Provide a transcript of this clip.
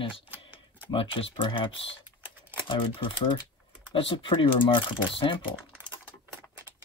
As much as perhaps I would prefer. That's a pretty remarkable sample.